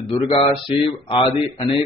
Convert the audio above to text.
दुर्गा, शिव आदि अनेक।